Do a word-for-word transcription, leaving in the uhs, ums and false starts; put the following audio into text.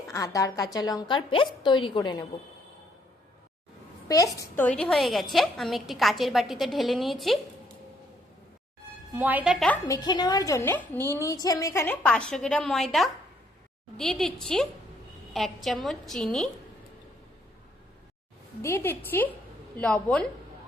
আদা আর কাঁচা লঙ্কার পেস্ট তৈরি করে নেব। পেস্ট তৈরি হয়ে গেছে, আমি একটি কাচের বাটিতে ঢেলে নিয়েছি। ময়দাটা মেখে নেওয়ার জন্যে নিয়ে নিয়েছি আমি এখানে পাঁচশো গ্রাম ময়দা। দিয়ে দিচ্ছি এক চামচ চিনি, দিয়ে দিচ্ছি লবণ।